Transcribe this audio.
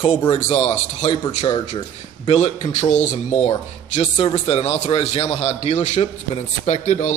Cobra exhaust, hypercharger, billet controls, and more. Just serviced at an authorized Yamaha dealership. It's been inspected all